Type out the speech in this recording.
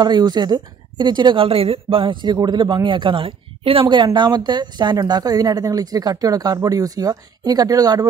Colour use ചെയ്ത് ഇത് ഇച്ചിരി കളർ ചെയ്ത് ഇച്ചിരി കൂടുതൽ ഭംഗിയാക്കാന്നാണ്. ഇനി നമുക്ക് രണ്ടാമത്തെ സ്റ്റാൻഡ് ഉണ്ടാക്കാം. ഇതിനായിട്ട് നിങ്ങൾ ഇച്ചിരി കട്ടിയുള്ള കാർഡ്ബോർഡ് യൂസ് ചെയ്യുക. ഇനി കട്ടിയുള്ള കാർഡ്ബോർഡ്.